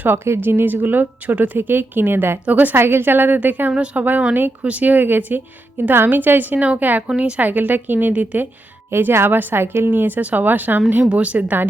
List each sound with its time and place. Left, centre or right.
0.0 s speech: right
8.9 s speech: right